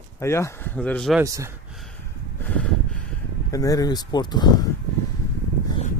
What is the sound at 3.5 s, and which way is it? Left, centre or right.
Speech, centre.